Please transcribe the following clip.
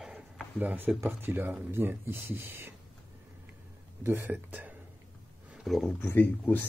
Là, cette partie-là vient ici, de fait. Alors vous pouvez aussi